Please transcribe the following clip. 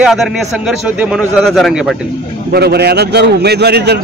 आदरणीय संघर्ष योद्धे मनोजदादा जरांगे पाटील. बरोबर आहे. आता जर उमेदवारी जर